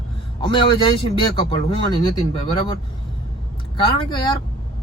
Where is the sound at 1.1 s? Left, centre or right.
Centre.